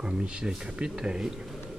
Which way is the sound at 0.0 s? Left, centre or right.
Centre.